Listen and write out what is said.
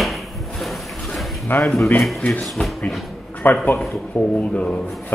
And I believe this would be the tripod to hold the